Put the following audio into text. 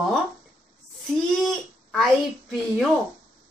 சிஐபியும்.